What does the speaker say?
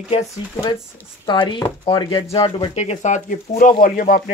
ठीक है, सीक्वेंस, स्तारी और गेंजा दुपट्टे के साथ ये पूरा वॉल्यूम आपने।